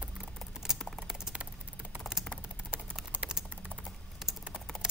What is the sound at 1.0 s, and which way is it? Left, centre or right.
Typing, centre.